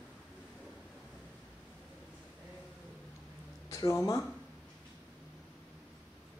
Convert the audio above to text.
Trauma.